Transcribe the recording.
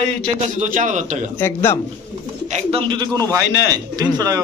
চাইতাছি তো 4000 টাকা। একদম। একদম যদি কোনো ভাই নেয় 300 টাকা।